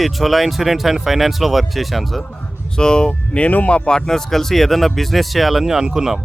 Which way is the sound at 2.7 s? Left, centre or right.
Centre.